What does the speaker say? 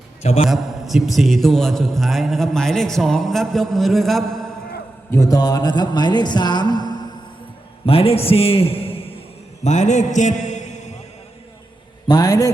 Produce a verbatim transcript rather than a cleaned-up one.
ชาวบ้าน ครับ สิบสี่ ตัวสุดท้ายนะครับ หมายเลข สอง ครับ ยกมือด้วยครับ อยู่ต่อนะครับ หมายเลข สาม หมายเลข สี่ หมายเลข เจ็ด หมายเลข